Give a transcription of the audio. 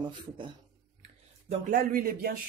Mafuta. Donc là, l'huile est bien.